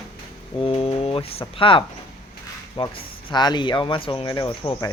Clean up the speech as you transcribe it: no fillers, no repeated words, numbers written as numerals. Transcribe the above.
โอ้ย สภาพ บอกสาลีเอามาส่งเร็วๆ โทรไป